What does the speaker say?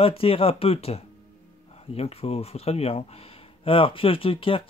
Thérapeute. Disons qu'il faut traduire. Hein. Alors, pioche de cartes.